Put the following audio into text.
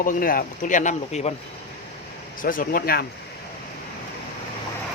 เบิ่งเนื้อบักทุเรียนน้ำลูกพี่เพิ่น สวยสดงดงาม